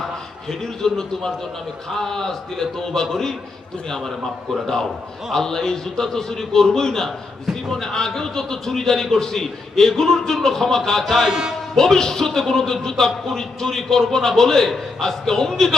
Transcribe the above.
হেডির জন্য তোমার জন্য আমি খাস দিলে তওবা করি, তুমি আমারে মাফ করে দাও। আল্লাহ, এই জুতা তো চুরি করবই না, জীবনে আগেও যত চুরি জারি করছি এগুলোর জন্য ক্ষমা চাই, ভবিষ্যতে কোনোদিন জুতা চুরি করব না বলে আজকে অঙ্গীকার।